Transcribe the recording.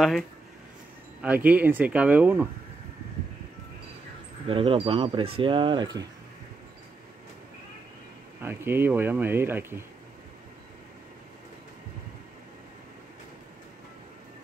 Aquí en CKB1. Espero que lo puedan apreciar aquí. Aquí voy a medir aquí.